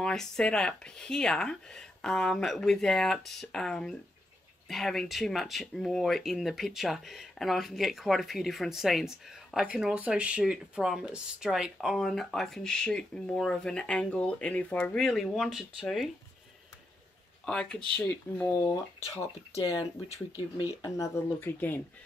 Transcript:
My setup here without having too much more in the picture, and I can get quite a few different scenes. I can also shoot from straight on. I can shoot more of an angle, and if I really wanted to, I could shoot more top down, which would give me another look again.